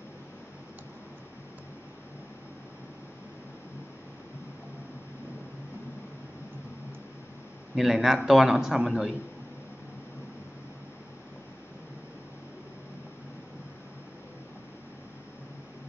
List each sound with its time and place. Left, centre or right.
7.7 s a man's voice: centre